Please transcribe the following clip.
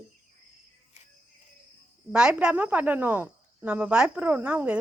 பயப்படாமல் பண்ணணும். நம்ம பயப்படுறோம்னா அவங்க எதுவும்.